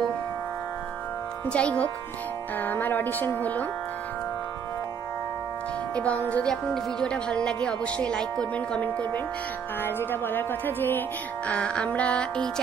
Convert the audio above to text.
যাই হোক, আমার অডিশন হলো। এবং যদি আপনাদের ভিডিওটা ভালো লাগে অবশ্যই লাইক করবেন, কমেন্ট করবেন। আর যেটা বলার কথা যে আমরা এই